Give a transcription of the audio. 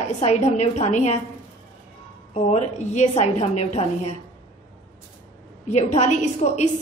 Side हमने उठानी है और ये साइड हमने उठानी है। ये उठा ली इसको, इस।